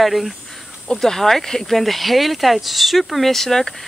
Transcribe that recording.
Op de hike. Ik ben de hele tijd super misselijk.